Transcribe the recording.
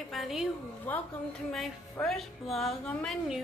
Everybody, welcome to my first vlog on my new